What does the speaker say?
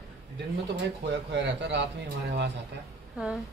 दिन में तो भाई खोया खोया रहता है, रात में हमारे पास आता है। हाँ।